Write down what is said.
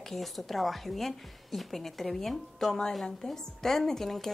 Que esto trabaje bien y penetre bien. Toma adelante. Ustedes me tienen que